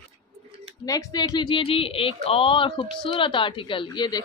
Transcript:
Next देख लीजिए जी एक और खूबसूरत आर्टिकल, ये देख।